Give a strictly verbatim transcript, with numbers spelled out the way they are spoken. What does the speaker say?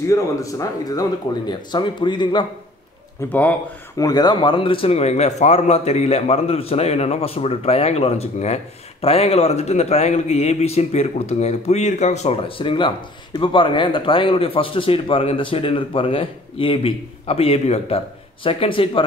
Zero வந்துச்சுன்னா இதுதான் வந்து கொலினியர். சாமி புரியுதுங்களா? இப்போ உங்களுக்கு ஏதாவது மறந்துருச்சுன்னு வைங்களேன், ஃபார்முலா தெரியல மறந்துருச்சுன்னா என்னென்னா ஃபஸ்ட்டு போய்ட்டு ட்ரையாங்கிள் வரைஞ்சிக்கோங்க. ட்ரையாங்கிள் வரைஞ்சிட்டு இந்த ட்ரையாங்கிளுக்கு ஏபிசின்னு பேர் கொடுத்துங்க. இது புரியிருக்காக சொல்கிறேன், சரிங்களா? இப்போ பாருங்கள், இந்த ட்ரையாங்கிளுடைய ஃபஸ்ட்டு சைடு பாருங்கள், இந்த சைடு என்ன இருக்கு பாருங்கள், ஏபி. அப்போ AB vector. Second side பாருங்கள்.